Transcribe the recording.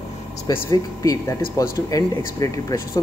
specific PEEP, that is positive end expiratory pressure. So